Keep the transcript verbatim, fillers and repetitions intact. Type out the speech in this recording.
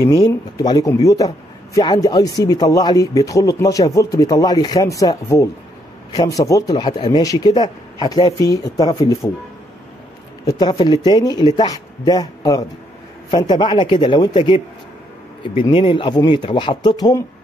اليمين مكتوب عليه كمبيوتر. في عندي آي سي بيطلع لي، بيدخل له اتناشر فولت بيطلع لي خمسة فولت. خمسة فولت لو هتبقى ماشي كده هتلاقي في الطرف اللي فوق، الطرف اللي تاني اللي تحت ده أرضي. فانت معنى كده لو انت جبت بنين الافوميتر وحطيتهم.